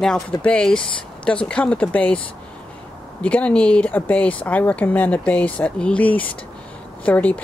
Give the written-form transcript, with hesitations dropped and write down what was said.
Now for the base, it doesn't come with the base. You're going to need a base. I recommend a base at least 30